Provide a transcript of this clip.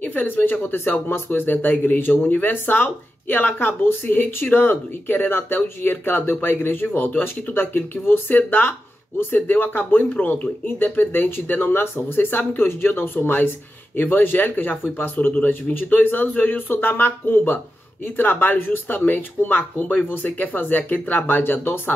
Infelizmente aconteceu algumas coisas dentro da Igreja Universal e ela acabou se retirando e querendo até o dinheiro que ela deu para a igreja de volta. Eu acho que tudo aquilo que você dá, você deu, acabou em pronto, independente de denominação. Vocês sabem que hoje em dia eu não sou mais evangélica, já fui pastora durante 22 anos e hoje eu sou da Macumba e trabalho justamente com macumba. E você quer fazer aquele trabalho de adoçamento,